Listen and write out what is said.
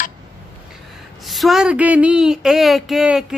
સ્વર્ગની એક એક.